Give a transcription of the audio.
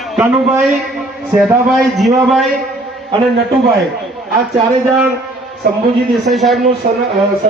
કનુભાઈ, સેધાભાઈ, જીવાભાઈ અને નટુભાઈ, આ ચારે જણ શંભુજી દેસાઈ સાહેબનું.